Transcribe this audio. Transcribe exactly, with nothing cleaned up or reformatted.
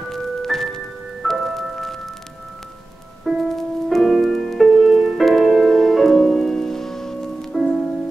(no speech)